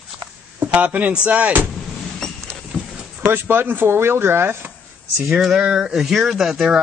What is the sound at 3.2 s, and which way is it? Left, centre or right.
Speech, right.